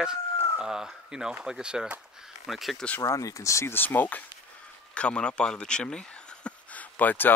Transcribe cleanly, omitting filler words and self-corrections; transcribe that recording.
You know, like I said, I'm going to kick this around and you can see the smoke coming up out of the chimney. But